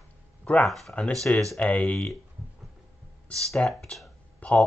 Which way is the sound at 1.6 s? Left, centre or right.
Left.